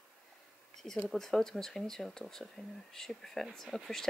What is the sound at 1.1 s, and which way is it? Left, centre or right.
Speech, centre.